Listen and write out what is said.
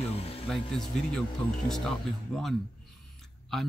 Like this video post, you start with one. I